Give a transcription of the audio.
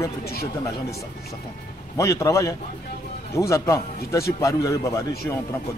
Un féticheur est un agent de Satan. Moi, je travaille. Hein. Je vous attends. J'étais sur Paris, vous avez bavardé, je suis en train de